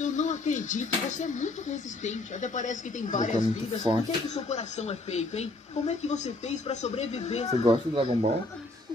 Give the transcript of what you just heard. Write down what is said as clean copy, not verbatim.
Eu não acredito, você é muito resistente. Até parece que tem várias vidas. Forte. O que é que o seu coração é feito, hein? Como é que você fez pra sobreviver? Você gosta de Dragon Ball?